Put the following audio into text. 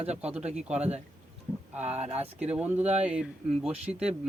যাক কতটা কি করা যায়। আর আজকের বন্ধুরা এই বড়শিতে।